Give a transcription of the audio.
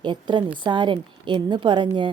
എത്ര നിസാരൻ എന്ന് പറഞ്ഞ്.